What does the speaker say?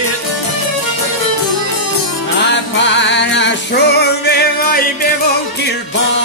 A para shokëve vaj be vo.